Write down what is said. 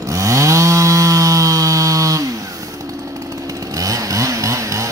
(no speech)